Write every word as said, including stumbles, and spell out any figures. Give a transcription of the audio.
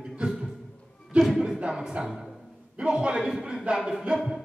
Di gëstu jëfi président Macky Sall. Bi ma xoolee li fi président def lépp.